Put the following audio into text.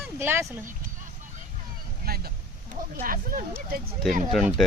గ్లాసులు. తింటుంటే.